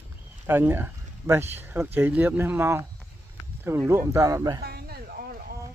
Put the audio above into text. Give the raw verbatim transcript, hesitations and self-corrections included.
តែបេះស្លឹកជ្រៃលៀបនេះមកធ្វើលក់មិនតាបេះ បានហើយល្អល្អ។